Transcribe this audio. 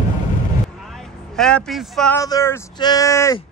Happy Father's Day!